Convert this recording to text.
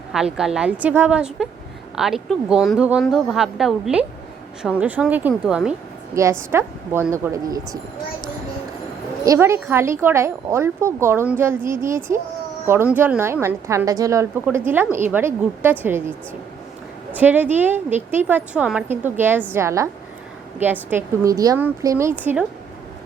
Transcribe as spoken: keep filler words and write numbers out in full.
হালকা লালচে ভাব আসবে আর একটু গন্ধ গন্ধ ভাবটা উঠলেই সঙ্গে সঙ্গে কিন্তু আমি গ্যাসটা বন্ধ করে দিয়েছি। এবারে খালি কড়ায় অল্প গরম জল দিয়ে দিয়েছি, গরম জল নয় মানে ঠান্ডা জল অল্প করে দিলাম। এবারে গুড়টা ছেড়ে দিচ্ছি। ছেড়ে দিয়ে দেখতেই পাচ্ছ আমার কিন্তু গ্যাস জ্বালা, গ্যাসটা একটু মিডিয়াম ফ্লেমেই ছিল।